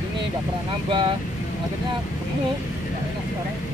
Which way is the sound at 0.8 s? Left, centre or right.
Centre.